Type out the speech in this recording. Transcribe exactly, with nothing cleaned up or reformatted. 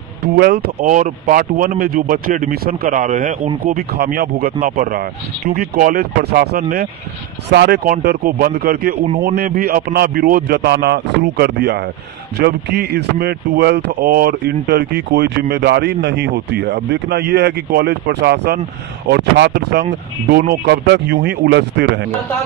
Twelfth और part one में जो बच्चे एडमिशन करा रहे हैं उनको भी खामियां भुगतना पड़ रहा है, क्योंकि कॉलेज प्रशासन ने सारे काउंटर को बंद करके उन्होंने भी अपना विरोध जताना शुरू कर दिया है, जबकि इसमें ट्वेल्थ और इंटर की कोई जिम्मेदारी नहीं होती है। अब देखना यह है कि कॉलेज प्रशासन और छात्र संघ दोनों कब तक यूं ही उलझते रहेंगे।